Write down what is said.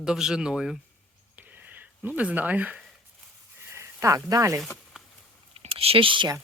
Довжиною. Ну, не знаю. Так, далі. Що ще?